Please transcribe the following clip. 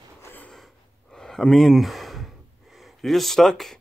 I mean, you're just stuck.